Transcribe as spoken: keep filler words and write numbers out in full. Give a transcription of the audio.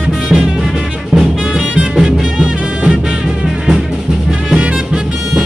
(no speech)